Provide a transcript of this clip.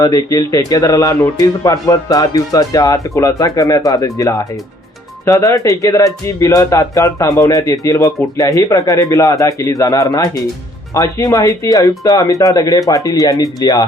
देखील ठेकेदाराला नोटीस पाठवत 7 दिवसाच्या आत खुलासा करण्याचा आदेश दिला आहे. सदर ठेकेदाराची बिलं तात्काळ थांबवण्यात येतील व कुठल्याही प्रकारे बिलं अदा केली जाणार नाही, अशी माहिती आयुक्त अमिता दगडे पाटील यांनी दिली आहे.